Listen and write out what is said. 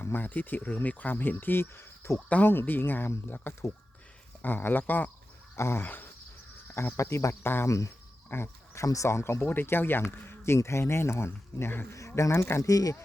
มมาทิฏฐิหรือมีความเห็นที่ถูกต้องดีงามแล้วก็ถูก แล้วก็ ปฏิบัติตาม คำสอนของพระพุทธเจ้าอย่างจริงแท้แน่นอนนะฮะดังนั้นการที่